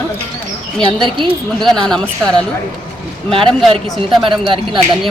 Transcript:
మీ అందరికీ ముందుగా నా నమస్కారాలు. మేడం గారికి, సునీత మేడం గారికి నా ధన్యవాదాలు.